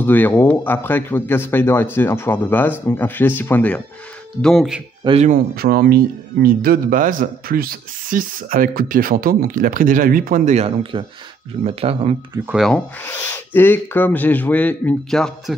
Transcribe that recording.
De héros, après que votre Ghast Spider a utilisé un pouvoir de base, donc infligé 6 points de dégâts. Donc, résumons, j'en ai mis 2 de base, plus 6 avec coup de pied fantôme, donc il a pris déjà 8 points de dégâts. Donc, je vais le mettre là, quand même, plus cohérent. Et comme j'ai joué une carte